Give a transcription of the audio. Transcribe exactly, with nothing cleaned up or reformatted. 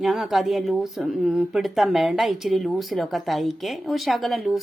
ഞങ്ങൾക്കധികം loose പിടുത്തം വേണ്ട, ഇച്ചിരി ലൂസിലൊക്കെ തയ്ക്ക്, ഒരു ശകലം ലൂസ്.